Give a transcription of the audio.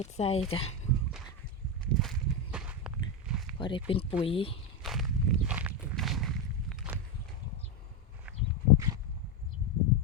ใส่จ้ะ พอได้เป็นปุ๋ย